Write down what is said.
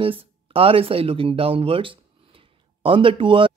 RSI looking downwards. On the 2 hour.